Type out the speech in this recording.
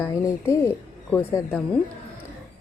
కాయనైతే కోసేద్దాము.